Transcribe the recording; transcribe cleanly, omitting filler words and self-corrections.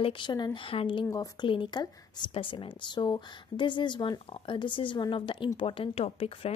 Collection and handling of clinical specimens. So this is one of the important topic, friends.